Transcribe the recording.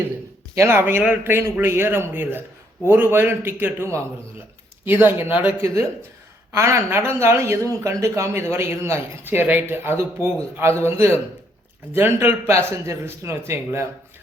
ஏன்னா அவங்களால ட்ரெயினுக்குள்ளே ஏற முடியல, ஒரு வயலும் டிக்கெட்டும் வாங்குறதில்ல. இது அங்கே நடக்குது. ஆனால் நடந்தாலும் எதுவும் கண்டுக்காமல் இதுவரை இருந்தாங்க. சரி ரைட்டு, அது போகுது. அது வந்து ஜென்ரல் பேசஞ்சர் லிஸ்ட்டுன்னு வச்சுங்களேன்.